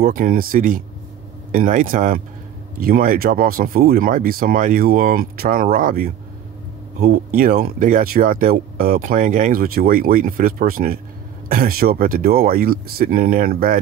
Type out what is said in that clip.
Working in the city in nighttime, you might drop off some food. It might be somebody who trying to rob you, who, you know, they got you out there playing games with you, waiting for this person to show up at the door while you sitting in there in the bad.